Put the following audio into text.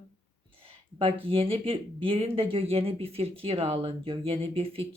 Bak yeni bir birinde diyor yeni bir fikir alın diyor. Yeni bir fikir.